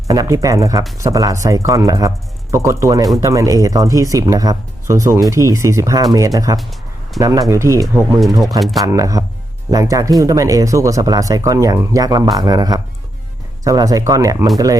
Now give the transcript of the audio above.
อันดับที่ 8 นะครับสัตว์ประหลาดไซกอนนะครับ ปรากฏตัวในอุลตร้าแมนเอตอนที่ 10 นะครับ ส่วนสูงอยู่ที่ 45 เมตรนะครับ น้ำหนักอยู่ที่ 66,000 ตันนะครับ หลังจากที่อุลตร้าแมนเอสู้กับสัตว์ประหลาดไซกอนอย่างยากลำบากแล้วนะครับ สัตว์ประหลาดไซกอนเนี่ยมันก็เลย